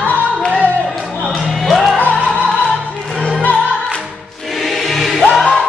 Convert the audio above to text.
Already won. Oh, Jesus.